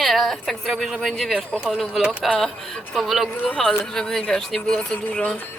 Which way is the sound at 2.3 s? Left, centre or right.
Centre.